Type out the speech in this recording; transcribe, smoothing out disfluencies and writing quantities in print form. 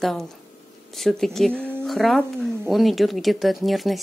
Все-таки храп, он идет где-то от нервной.